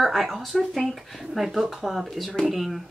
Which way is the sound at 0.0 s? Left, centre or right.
Centre.